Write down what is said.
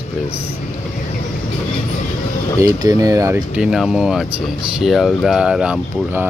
Express. এই ট্রেনের আরেকটি নামও আছে, শিয়ালদা রামপুরহাট।